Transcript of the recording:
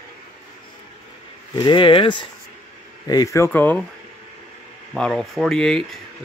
It is a Philco Model 48.